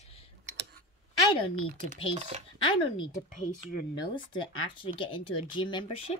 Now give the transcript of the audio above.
I don't need to pay student notes to actually get into a gym membership.